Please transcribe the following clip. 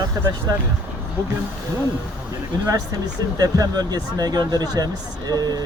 Arkadaşlar, bugün üniversitemizin deprem bölgesine göndereceğimiz